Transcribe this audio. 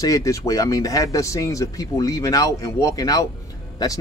Say it this way. I mean, to have the scenes of people leaving out and walking out, that's